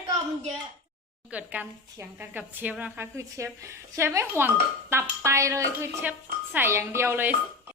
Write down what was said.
ก็มันเยอะ เกิดการเถียงกันกับเชฟนะคะ คือเชฟไม่ห่วงตับไตเลยคือเชฟใส่อย่างเดียวเลย